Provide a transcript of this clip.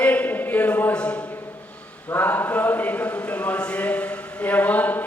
એક ઉકેલ મળશે, માત્ર એક જ ઉકેલ મળશે. A1.